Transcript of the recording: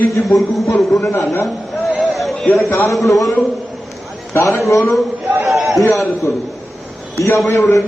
మురికి కుప్పలు ఉంటుండేనా అన్న? ఇలా కారకులు ఎవరు? కారకులు ఎవరు? బీఆర్ఎస్ వాళ్ళు. ఇక మేము.